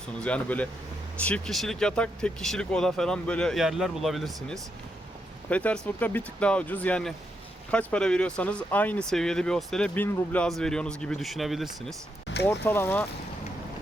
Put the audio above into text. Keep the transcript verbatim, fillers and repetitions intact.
Yani böyle çift kişilik yatak, tek kişilik oda falan böyle yerler bulabilirsiniz. Petersburg'da bir tık daha ucuz. Yani kaç para veriyorsanız aynı seviyede bir hostele bin ruble az veriyorsunuz gibi düşünebilirsiniz. Ortalama.